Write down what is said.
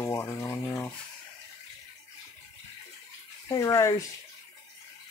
Water on now. Hey, Rose.